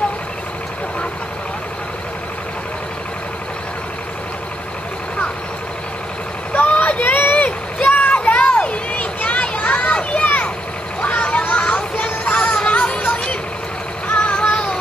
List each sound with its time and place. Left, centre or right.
6.7 s a sound: left
8.2 s children playing: left
10.1 s vehicle: left
12.4 s music: left
14.0 s child singing: left